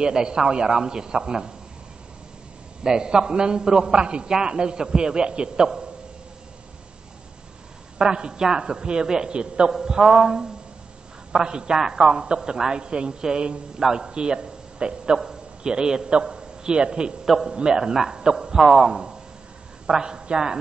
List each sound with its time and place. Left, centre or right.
0.0 s a woman's voice: centre
2.8 s a woman's voice: centre
8.0 s a woman's voice: right
9.8 s a man's voice: centre
17.7 s a man's voice: centre